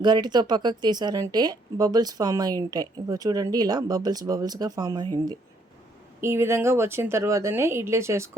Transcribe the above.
గరిటెతో పక్కకు తీసారంటే bubbles form అయి ఉంటాయి. ఇగో చూడండి, ఇలా బబుల్స్ బబుల్స్గా ఫామ్ అయింది. ఈ విధంగా వచ్చిన తర్వాతనే ఇడ్లీ చేసుకో.